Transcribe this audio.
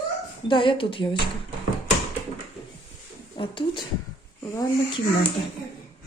Да, я тут, Явочка. А тут ванна кімната.